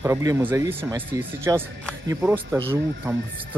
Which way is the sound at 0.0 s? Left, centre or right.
Centre.